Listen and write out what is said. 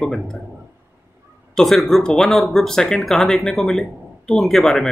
को मिलता है। तो फिर ग्रुप 1 और ग्रुप सेकंड कहाँ देखने को मिले, तो उनके बारे में।